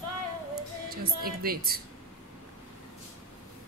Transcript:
Just exit.